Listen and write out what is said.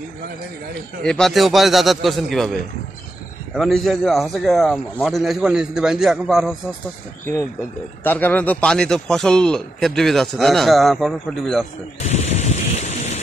এপাতে ওপারে যাতায়াত করছেন কিভাবে? এখন নিচে যে হাসে মাটি নিয়ে এসে নিচে বাইন্দে এখন পার হচ্ছে আস্তে আস্তে। কিন্তু তার কারণে তো পানি তো ফসল ক্ষেত ডুবে যাচ্ছে, তাই না? হ্যাঁ, ফসল ডুবে যাচ্ছে।